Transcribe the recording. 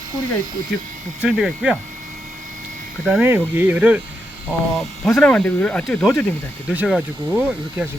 꼬리가 있고 뒤에 붙여있는 데가 있고요. 그 다음에 여기 얘를 벗어나면 안 되고 안쪽에 넣어줘야 됩니다. 이렇게 넣으셔가지고 이렇게 하시고.